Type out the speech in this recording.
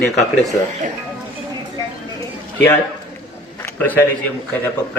Kakade sir, या प्रशालेचे मुख्याध्यापक.